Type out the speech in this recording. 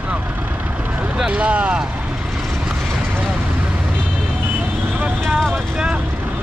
আল্লাহ।